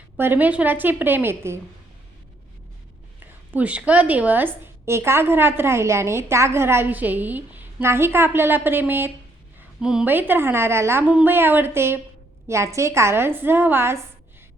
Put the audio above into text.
परमेश्वराचे प्रेम येते. पुष्कळ दिवस एका घरात राहिल्याने त्या घराविषयी नाही का आपल्याला प्रेम येत? मुंबईत राहणाऱ्याला मुंबई आवडते, याचे कारण सहवास.